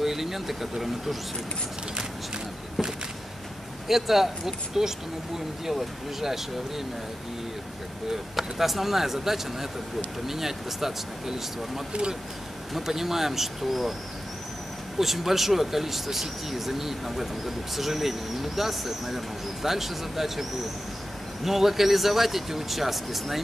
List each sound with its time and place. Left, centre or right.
0.0 s speech: centre
3.8 s speech: centre
8.1 s speech: centre
11.9 s speech: right
12.7 s speech: centre
15.0 s speech: centre
21.5 s speech: centre